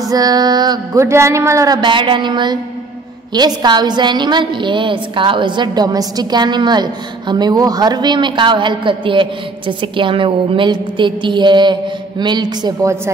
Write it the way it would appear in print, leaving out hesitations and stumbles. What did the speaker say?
Is a good animal or a bad animal? Yes, cow is an animal. Yes, cow is a domestic animal. हमें वो हर वे में cow help करती है, जैसे कि हमें वो मिल्क देती है, मिल्क से बहुत सारे।